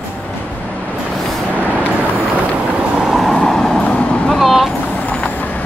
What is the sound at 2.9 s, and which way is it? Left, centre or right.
Vehicle, centre.